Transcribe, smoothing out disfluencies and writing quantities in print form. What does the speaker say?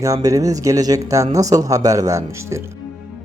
Peygamberimiz gelecekten nasıl haber vermiştir?